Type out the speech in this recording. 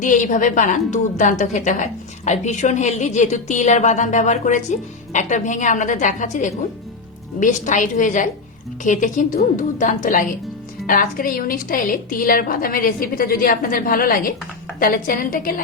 এইভাবে বানান দুর্দান্ত খেতে হয় আর ভীষণ হেলদি, যেহেতু তিল আর বাদাম ব্যবহার করেছি। একটা ভেঙে আপনাদের দেখাচ্ছি, দেখুন বেশ টাইট হয়ে যায়, খেতে কিন্তু দুর্দান্ত লাগে। আর আজকের এই ইউনিক স্টাইলে তিল আর বাদামের রেসিপিটা যদি আপনাদের ভালো লাগে তাহলে চ্যানেলটাকে